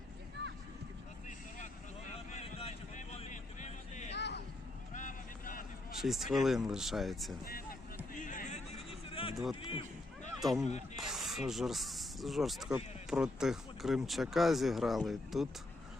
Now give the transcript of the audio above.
6 хвилин лишається. Там жорстко проти Кримчака зіграли. Тут.